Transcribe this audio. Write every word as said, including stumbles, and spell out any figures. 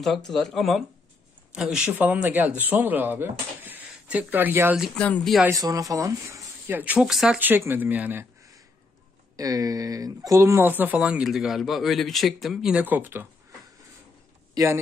Taktılar ama ışığı falan da geldi. Sonra abi tekrar geldikten bir ay sonra falan ya çok sert çekmedim yani. Ee, kolumun altına falan girdi galiba. Öyle bir çektim, yine koptu. Yani.